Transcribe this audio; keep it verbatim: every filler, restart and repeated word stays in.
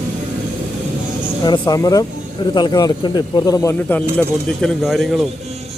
അങ്ങനെ സമരം ഒരു തലക്ക് നടക്കുന്നുണ്ട്. ഇപ്പുറത്തോടെ മണ്ണിട്ട് നല്ല പൊന്തിക്കലും കാര്യങ്ങളും.